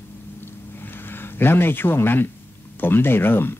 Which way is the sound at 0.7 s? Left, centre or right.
Left.